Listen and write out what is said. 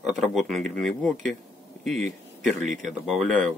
Отработанные грибные блоки и перлит я добавляю.